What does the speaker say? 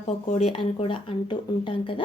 పకోడీ అని కూడా అంటూ ఉంటాం కదా.